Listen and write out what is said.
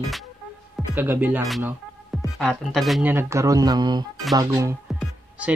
Kagabi lang, no? At ang tagal niya nagkaroon ng bagong